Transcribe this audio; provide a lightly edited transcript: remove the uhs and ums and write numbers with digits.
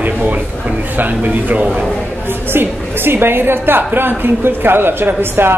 Diabolico, con il sangue di Giove. Sì, beh, in realtà, però anche in quel caso c'era questa.